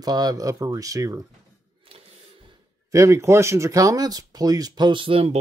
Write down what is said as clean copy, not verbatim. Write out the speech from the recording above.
5 upper receiver. If you have any questions or comments, please post them below.